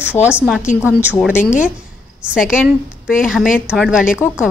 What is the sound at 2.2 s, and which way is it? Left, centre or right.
A woman's voice, centre.